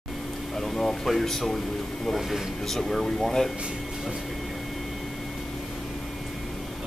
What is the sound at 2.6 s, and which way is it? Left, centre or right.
Speech, centre.